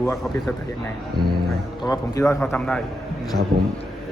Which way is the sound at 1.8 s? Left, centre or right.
Centre.